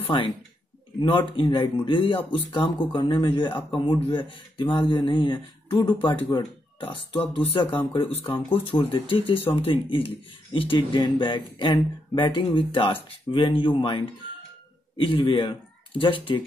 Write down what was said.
Find not in right mood, यदि आप उस काम को करने में जो है आपका मूड जो है दिमाग जो है नहीं है to do particular task, तो आप दूसरा काम करें, उस काम को छोड़ दे। Take something easily instead then back and batting with task when you mind is where just take.